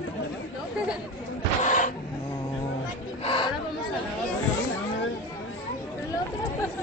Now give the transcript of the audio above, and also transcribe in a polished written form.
No. Ahora vamos a la otra.